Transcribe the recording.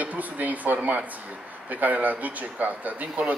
Plusul de informație pe care îl aduce cartea, dincolo.